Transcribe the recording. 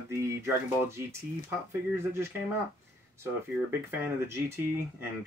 The Dragon Ball GT pop figures that just came out. So if you're a big fan of the GT and